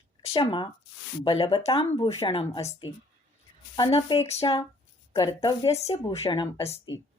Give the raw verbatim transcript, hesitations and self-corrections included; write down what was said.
क्षमा बलवतां भूषणम् अस्ति। अनपेक्षा कर्तव्यस्य भूषणम् अस्ति।